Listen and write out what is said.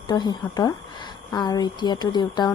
সিহঁতৰ। আৰু এতিয়াতো দেউতাও।